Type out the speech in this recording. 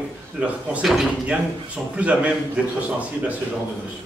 Leurs concepts de yin-yang sont plus à même d'être sensibles à ce genre de notions.